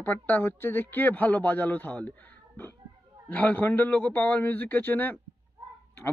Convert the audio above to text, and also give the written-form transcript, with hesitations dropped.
ব্যাপারটা হচ্ছে যে কে ভালো বাজালো তাহলে? ঝাড়খণ্ডের লোকও পাওয়ার মিউজিককে চেনে।